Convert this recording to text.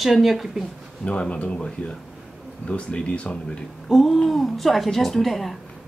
Nail clipping. No, I'm not talking about here. Those ladies on the wedding. Oh, so I can just do that lah.